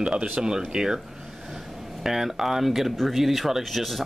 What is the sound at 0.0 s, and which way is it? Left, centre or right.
Speech, right.